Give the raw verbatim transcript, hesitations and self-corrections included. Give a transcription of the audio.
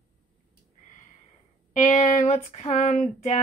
And let's come down.